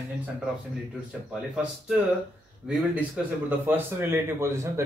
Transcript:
Tangent centre of similitudes చెప్పాలి. First we will discuss about the first relative position.